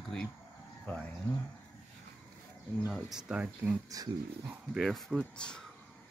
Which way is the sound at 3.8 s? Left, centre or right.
Right.